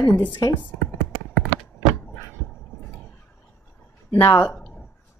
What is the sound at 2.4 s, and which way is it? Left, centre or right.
Dog, centre.